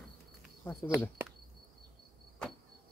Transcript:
Hai să vedem.